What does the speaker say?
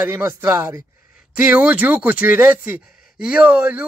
Stvari. Ti uđi u kuću i reci, jo,